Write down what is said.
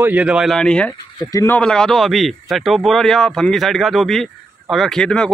ये दवाई लानी है, तो तीनों पर लगा दो अभी, चाहे टॉप बोरर या फंगीसाइड का जो भी, अगर खेत में।